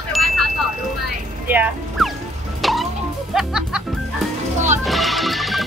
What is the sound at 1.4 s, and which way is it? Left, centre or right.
Speech, centre.